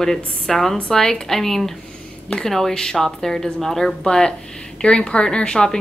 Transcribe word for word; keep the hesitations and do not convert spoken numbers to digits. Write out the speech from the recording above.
What it sounds like. I mean, you can always shop there, it doesn't matter, but during partner shopping